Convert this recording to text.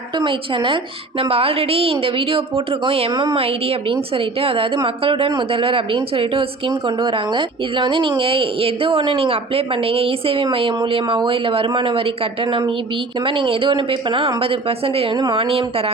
To my channel. நம்ம already இந்த video போட்டிருக்கோம். MMID அப்படின்னு சொல்லிட்டு, அதாவது மக்களுடன் முதல்வர் அப்படின்னு சொல்லிட்டு ஒரு ஸ்கீம் கொண்டு வராங்க. இதில் வந்து நீங்கள் எது ஒன்று நீங்கள் அப்ளை பண்ணுறீங்க, இசேவை மையம் மூலியமாகவோ இல்லை வருமான வரி கட்டணம், இபி, இந்த மாதிரி நீங்கள் எது ஒன்று பே பண்ணால் 50% வந்து மானியம் தராங்க.